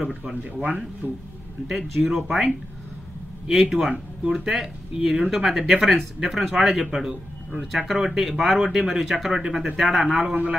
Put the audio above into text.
పెట్టుకోవాలి. 1 2 అంటే 0.81 కూడితే ఈ రెండు మధ్య డిఫరెన్స్ వాడే చెప్పాడు. చక్రవడ్డీ బారు వడ్డీ మరియు చక్రవడ్డీ మధ్య తేడా 400.